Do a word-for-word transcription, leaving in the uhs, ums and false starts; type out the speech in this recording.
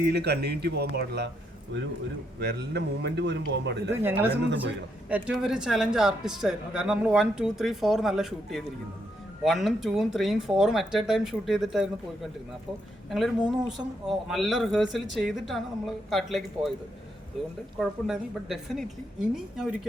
രീതിയിൽ കണ്ടിന്യൂറ്റി പോകാൻ പാടില്ല. ഒരു ഒരു വിരലിന്റെ മൂവ്മെന്റ് പോലും പോകാൻ പാടില്ല. ഇത് ഞങ്ങളെ സംബന്ധിച്ച് അങ്ങനെ സംഭവിക്കണം. ഏറ്റവും വലിയ ചലഞ്ച് ആർട്ടിസ്റ്റ് ആയിരുന്നു. കാരണം നമ്മൾ one two three four നല്ല ഷൂട്ട് ചെയ്തിരിക്കുന്നത്. വണ്ണും ടൂവും ത്രീയും ഫോറും at A time shoot ചെയ്തിട്ടായിരുന്നു പോയിക്കൊണ്ടിരുന്നത്. അപ്പോൾ ഞങ്ങളൊരു മൂന്ന് ദിവസം ഓ, നല്ല റിഹേഴ്സൽ ചെയ്തിട്ടാണ് നമ്മൾ കാട്ടിലേക്ക് പോയത്. അതുകൊണ്ട് കുഴപ്പമുണ്ടായിരുന്നു. ബട്ട് ഡെഫിനറ്റ്ലി ഇനി ഞാൻ ഒരിക്കലും.